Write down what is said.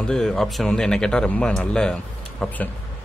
வந்து ஆப்ஷன் வந்து என்ன கேட்டால் ரொம்ப நல்ல ஆப்ஷன்.